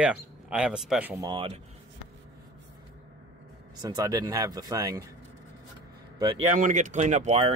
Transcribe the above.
Yeah, I have a special mod since I didn't have the thing. But yeah, I'm going to get to clean up wiring.